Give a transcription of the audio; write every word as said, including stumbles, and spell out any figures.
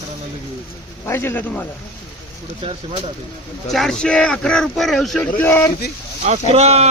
पाहिजे का तुम्हाला? चारशे अकरा रुपये रवशेटकर. अकरा.